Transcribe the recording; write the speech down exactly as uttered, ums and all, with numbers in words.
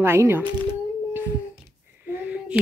Online, ó.